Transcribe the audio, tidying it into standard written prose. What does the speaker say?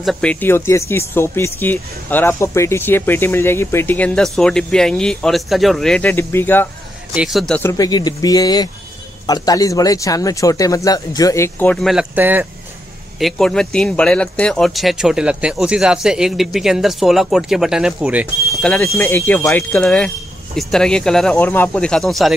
मतलब पेटी होती है इसकी 100 पीस की। अगर आपको पेटी चाहिए पेटी मिल जाएगी। पेटी के अंदर 100 डिब्बी आएंगी और इसका जो रेट है डिब्बी का 110 रुपये की डिब्बी है ये। 48 बड़े 96 छोटे, मतलब जो एक कोट में लगते हैं, एक कोट में 3 बड़े लगते हैं और 6 छोटे लगते हैं। उस हिसाब से एक डिब्बी के अंदर 16 कोट के बटन है पूरे। कलर इसमें एक ये वाइट कलर है, इस तरह के कलर है। और मैं आपको दिखाता हूँ सारे।